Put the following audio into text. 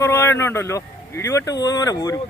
കുറവായിട്ടുണ്ടല്ലോ, ഇടിവെട്ട് പോകുന്ന പോലെ പോരും.